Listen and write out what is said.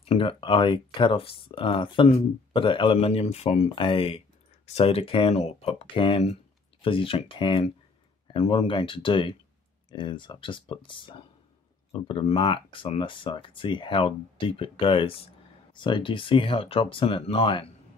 I cut off a thin bit of aluminium from a soda can or pop can, fizzy drink can, and what I'm going to do is I've just put a little bit of marks on this so I can see how deep it goes. So do you see how it drops in at 9?